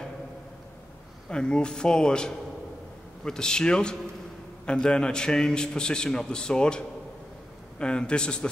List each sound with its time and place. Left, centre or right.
1.3 s a man's voice: centre
7.8 s a man's voice: centre